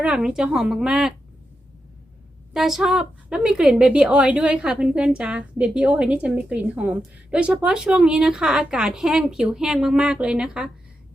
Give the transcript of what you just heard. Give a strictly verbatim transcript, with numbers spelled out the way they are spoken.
รั่งนี่จะหอมมากๆดาชอบแล้วมีกลิ่น baby oil ด้วยค่ะเพื่อนๆจ้า baby oil นี่จะมีกลิ่นหอม โดยเฉพาะช่วงนี้นะคะ อากาศแห้งผิวแห้งมากๆเลยนะคะ